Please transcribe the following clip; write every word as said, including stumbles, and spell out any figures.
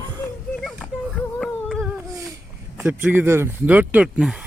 Tebrik ederim. dört dört mü?